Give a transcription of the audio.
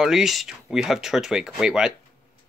At least we have Turtwig. Wait, what?